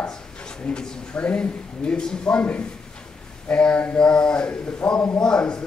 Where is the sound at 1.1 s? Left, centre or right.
Left.